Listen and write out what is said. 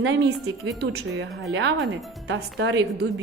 На місці квітучої галявини та старих дубів.